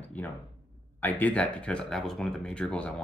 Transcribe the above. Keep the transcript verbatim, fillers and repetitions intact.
You know, I did that because that was one of the major goals I wanted.